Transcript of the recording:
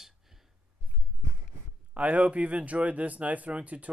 I hope you've enjoyed this knife throwing tutorial.